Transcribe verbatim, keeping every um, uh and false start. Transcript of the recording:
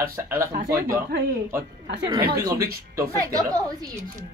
eleven point 咗，我頭先唔邊個 reach 到唔係 fifty 咯？嗰個好似完全。